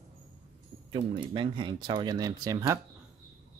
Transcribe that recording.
Chung thì bán hàng sau cho anh em xem hết.